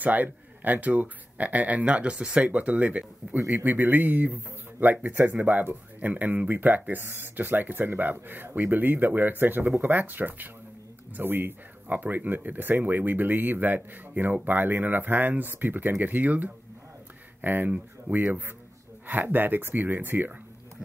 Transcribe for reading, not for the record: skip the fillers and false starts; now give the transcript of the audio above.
Side and not just to say it, but to live it. We believe like it says in the Bible, and we practice just like it said in the Bible. We believe that we are an extension of the Book of Acts Church. So we operate in the same way. We believe that, you know, by laying on of hands, people can get healed. And we have had that experience here.